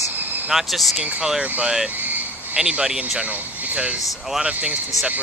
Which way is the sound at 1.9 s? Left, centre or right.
Right.